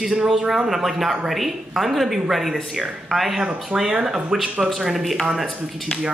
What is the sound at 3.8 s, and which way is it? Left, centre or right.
Speech, centre.